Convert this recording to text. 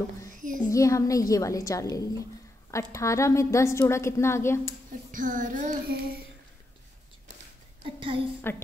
ये हमने ये वाले 4 ले लिए। 18 में 10 जोड़ा कितना आ गया? 18 28।